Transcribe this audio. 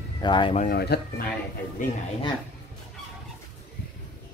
Rồi mọi người thích mai này thì liên hệ ha.